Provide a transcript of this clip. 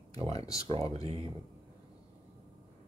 I won't describe it here, but.